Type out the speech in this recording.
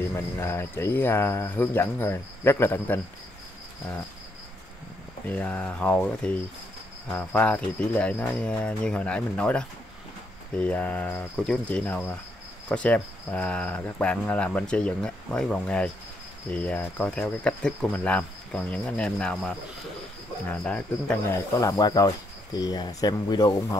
Thì mình chỉ hướng dẫn rồi rất là tận tình. Thì hồ thì pha thì tỷ lệ nó như hồi nãy mình nói đó. Thì cô chú anh chị nào có xem và các bạn làm bên xây dựng mới vào nghề thì coi theo cái cách thức của mình làm. Còn những anh em nào mà đã cứng tay nghề có làm qua rồi thì xem video ủng hộ.